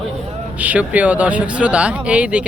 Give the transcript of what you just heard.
সুপ্রিয় দর্শক শ্রোতা, এই দিকে।